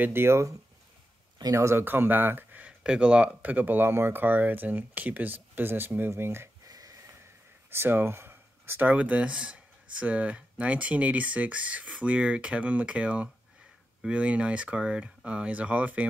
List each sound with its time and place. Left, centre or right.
0.0 s speech: right
1.9 s speech: right
2.6 s speech: centre; by 6.5 s right
6.6 s a sound: right
7.7 s speech: right